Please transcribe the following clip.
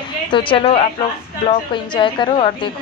तो चलो आप लोग ब्लॉग को एंजॉय करो और देखो।